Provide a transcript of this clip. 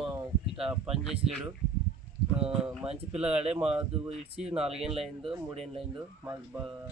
ఇట్లా పని చేసలేడు. మంచి పిల్లగాడే. మా ఇచ్చి 4 ఏళ్ళు అయిందో 3 ఏళ్ళు అయిందో మాకు.